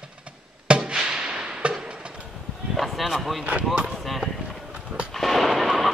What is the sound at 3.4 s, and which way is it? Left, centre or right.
Speech, right.